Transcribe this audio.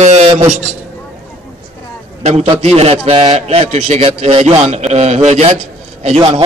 Most bemutatni, illetve lehetőséget egy olyan hölgyet, egy olyan